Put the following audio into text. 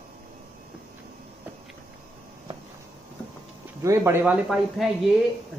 जो ये बड़े वाले पाइप हैं ये